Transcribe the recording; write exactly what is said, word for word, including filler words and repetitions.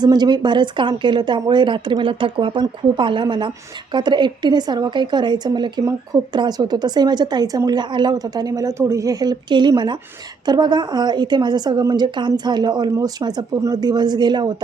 म्हणजे मी बरंच काम केलं, त्यामुळे रात्री मला थकवा पण खूप आला म्हणा. का तर एकटीने सर्व काही करायचं मला की मग खूप त्रास होतो. तसंही माझ्या ताईचा मुलगा आला होता, त्याने मला थोडीशी हेल्प केली म्हणा. तर बघा, इथे माझं सगळं म्हणजे काम झालं, ऑलमोस्ट माझा पूर्ण दिवस गेला होता.